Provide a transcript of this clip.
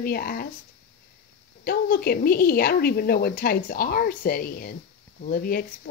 Olivia asked. Don't look at me. I don't even know what tights are, said Ian. Olivia explained.